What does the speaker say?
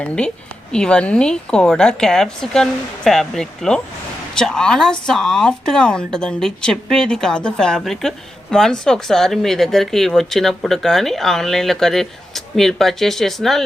అండి. ఇవన్నీ కూడా క్యాప్సికన్ ఫ్యాబ్రిక్లో చాలా సాఫ్ట్గా ఉంటుందండి, చెప్పేది కాదు ఫ్యాబ్రిక్. వన్స్ ఒకసారి మీ దగ్గరికి వచ్చినప్పుడు కానీ ఆన్లైన్లో కానీ మీరు పర్చేస్ చేసినా.